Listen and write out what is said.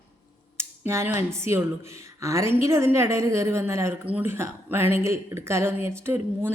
ഞാനും അൻസിയേ ഉള്ളൂ. ആരെങ്കിലും അതിന്റെ ഇടയിൽ കയറി വന്നാൽ അവർക്കും കൂടി വേണമെങ്കിൽ എടുക്കാമല്ലോ എന്ന് വിചാരിച്ചിട്ട് ഒരു 3.